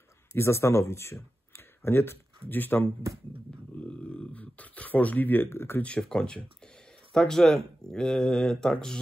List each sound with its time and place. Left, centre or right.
0.3 s speech: left
3.8 s a sound: centre; by 5.8 s left
5.8 s speech: left